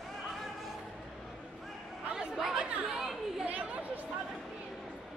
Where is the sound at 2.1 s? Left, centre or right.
Centre.